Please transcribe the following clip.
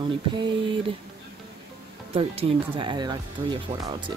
Only paid 13 because I added like $3 or $4 tip.